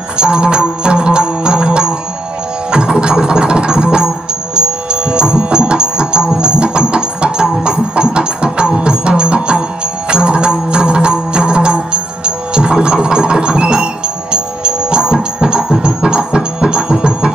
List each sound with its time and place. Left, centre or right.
0.2 s music: right